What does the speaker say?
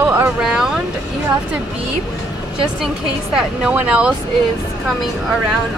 Around, you have to beep just in case that no one else is coming around.